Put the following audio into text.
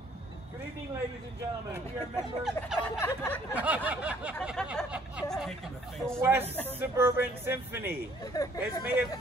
Good evening, ladies and gentlemen. We are members of the West Suburban Symphony. As may have